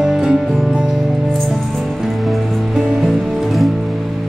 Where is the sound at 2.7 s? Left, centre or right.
Centre.